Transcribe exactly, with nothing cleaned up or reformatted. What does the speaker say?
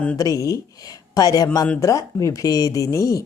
മന്ത്രി പരമന്ത്ര വിഭേദിനി.